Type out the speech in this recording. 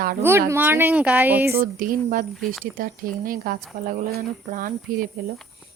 Good morning guys. কত দিন বাদ বৃষ্টি তার ঠিক নেই, গাছপালাগুলো যেন প্রাণ ফিরে পেল।